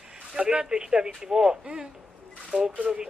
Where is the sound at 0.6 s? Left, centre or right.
Right.